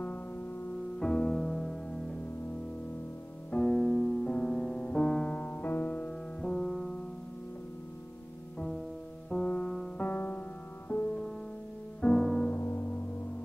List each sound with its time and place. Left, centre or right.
0.9 s music: centre
3.6 s music: centre
5.4 s music: left
6.4 s music: centre
8.5 s music: centre
9.9 s music: left
12.0 s music: centre
12.5 s music: left
12.8 s gong: left